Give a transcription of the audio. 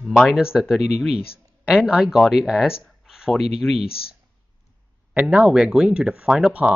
minus the 30 degrees, and I got it as 40 degrees. And now we are going to the final part.